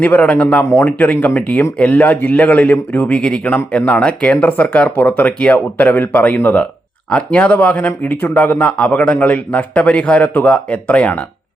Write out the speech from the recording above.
എന്നിവരടങ്ങുന്ന മോണിറ്ററിംഗ് കമ്മിറ്റിയും എല്ലാ ജില്ലകളിലും രൂപീകരിക്കണം എന്നാണ് കേന്ദ്ര സർക്കാർ പുറത്തിറക്കിയ ഉത്തരവിൽ പറയുന്നത്. അജ്ഞാത വാഹനം ഇടിച്ചുണ്ടാകുന്ന അപകടങ്ങളിൽ നഷ്ടപരിഹാര തുക എത്രയാണ്?